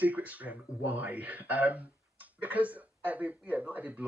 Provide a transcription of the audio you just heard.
Secret Scrimm, why? Because not every